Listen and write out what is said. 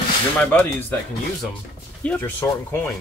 You're my buddies that can use them. Yep. You're sorting coins.